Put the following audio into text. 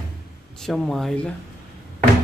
च्या मायला.